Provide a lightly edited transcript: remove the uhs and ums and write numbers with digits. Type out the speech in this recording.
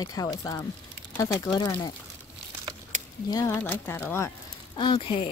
Like how it's has like glitter in it. Yeah, I like that a lot. Okay.